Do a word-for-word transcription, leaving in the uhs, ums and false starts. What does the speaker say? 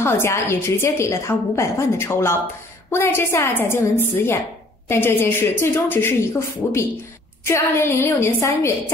浩家也直接给了他五百万的酬劳。无奈之下，贾静雯辞演，但这件事最终只是一个伏笔。至二零零六年三月。